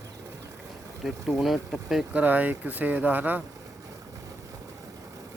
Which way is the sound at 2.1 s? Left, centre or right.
Right.